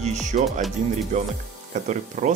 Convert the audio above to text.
Еще один ребенок, который просто